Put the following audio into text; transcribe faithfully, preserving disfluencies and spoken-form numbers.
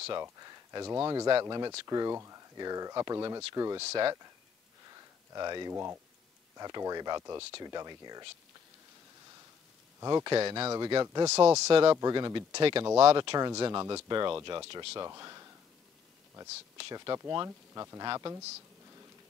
So as long as that limit screw, your upper limit screw is set, uh, you won't have to worry about those two dummy gears. Okay, now that we got this all set up, we're gonna be taking a lot of turns in on this barrel adjuster. So let's shift up one, nothing happens.